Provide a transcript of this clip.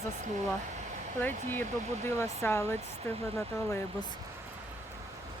Заснула. Ледь її добудилася, ледь встигла на тролейбус.